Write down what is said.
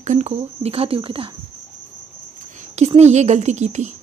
Gun को दिखाते हुए कहता, किसने ये गलती की थी?